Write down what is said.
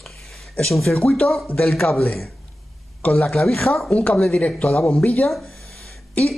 Es un circuito del cable con la clavija, un cable directo a la bombilla y